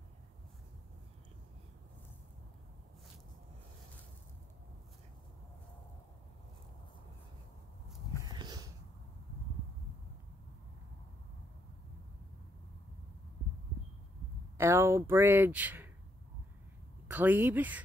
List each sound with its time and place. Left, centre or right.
8.3 s a sound: centre
14.6 s speech: centre
17.1 s speech: centre